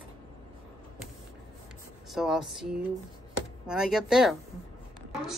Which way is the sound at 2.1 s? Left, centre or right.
Centre.